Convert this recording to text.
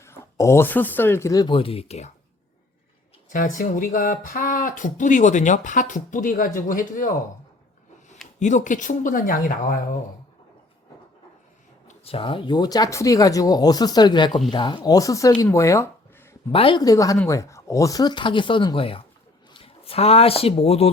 어슷썰기를 보여드릴게요. 자, 지금 우리가 파 두 뿌리거든요. 파 두 뿌리 가지고 해도요, 이렇게 충분한 양이 나와요. 자, 요 짜투리 가지고 어슷썰기를 할 겁니다. 어슷썰기는 뭐예요? 말 그대로 하는 거예요. 어슷하게 써는 거예요. 45도.